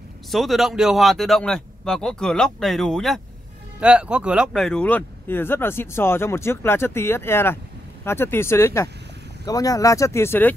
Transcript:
Số tự động, điều hòa tự động này và có cửa lóc đầy đủ nhá. Đây, có cửa lóc đầy đủ luôn. Thì rất là xịn sò cho một chiếc Lacetti SE này, Lacetti CDX này. Các bác nhá, Lacetti CDX.